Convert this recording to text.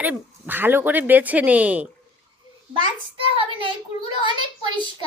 আরে ভালো করে বেছে নে। বাঁচতে হবে না, এই কুলগুলো অনেক পরিষ্কার।